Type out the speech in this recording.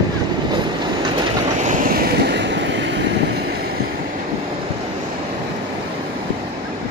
(no speech)